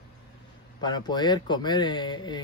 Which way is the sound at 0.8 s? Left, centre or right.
Centre.